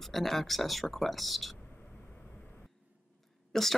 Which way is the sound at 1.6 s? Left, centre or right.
Left.